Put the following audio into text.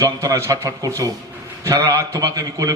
যন্ত্রণায় ছটফট করছো, সারা রাত তোমাকে আমি কোলে।